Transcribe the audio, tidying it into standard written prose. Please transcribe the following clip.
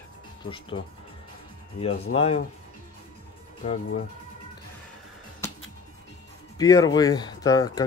То, что я знаю, как бы. Первый, так, как